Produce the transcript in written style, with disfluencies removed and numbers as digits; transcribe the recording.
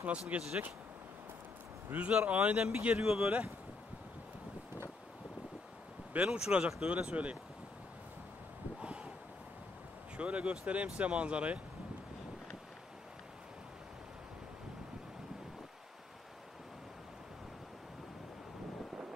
Nasıl geçecek? Rüzgar aniden bir geliyor böyle. Beni uçuracaktı, öyle söyleyeyim. Şöyle göstereyim size manzarayı.